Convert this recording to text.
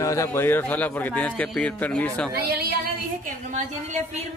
No vas a poder ir sola porque tienes que pedir permiso. Nayeli ya le dije que nomás Jenny le firma.